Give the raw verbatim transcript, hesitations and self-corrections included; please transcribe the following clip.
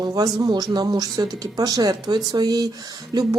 Возможно, муж все-таки пожертвует своей любовью.